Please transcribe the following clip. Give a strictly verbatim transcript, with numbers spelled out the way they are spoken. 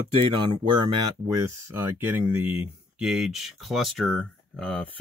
Update on where I'm at with uh, getting the gauge cluster uh,